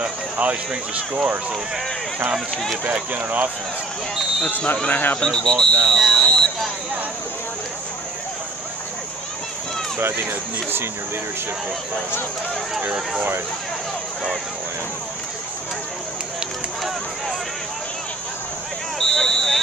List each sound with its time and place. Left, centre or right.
0.0 s speech: right
2.8 s speech: right
4.5 s speech: left
5.2 s speech: centre
18.9 s a sound: centre